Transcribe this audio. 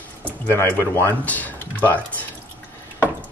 than I would want, but